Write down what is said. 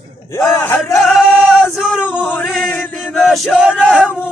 Ya ḥerraz ur ɣur-i lli maca lehmum.